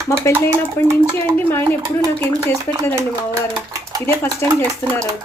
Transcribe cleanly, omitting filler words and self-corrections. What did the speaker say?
మా పెళ్ళైనప్పటి నుంచి అండి మా ఆయన ఎప్పుడూ నాకేం చేసి పెట్టలేదండి మా వారు. ఇదే ఫస్ట్ టైం చేస్తున్నారు.